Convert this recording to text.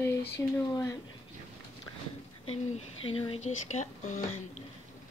Guys, you know what? I know I just got on,